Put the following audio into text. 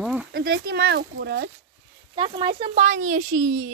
Între timp mai o curăț. Dacă mai sunt bani și